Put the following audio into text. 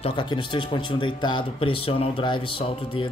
Toca aqui nos três pontinhos deitado, pressiona o drive, solta o dedo.